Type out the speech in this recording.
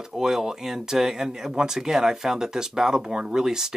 Oil, and once again, I found that this Battleborn really